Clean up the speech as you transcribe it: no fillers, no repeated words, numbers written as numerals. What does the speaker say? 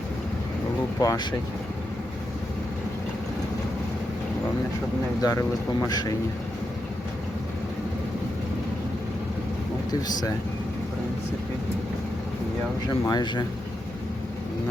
Лупашить. Головне, щоб не вдарили по машині. От і все. В принципі, я вже майже.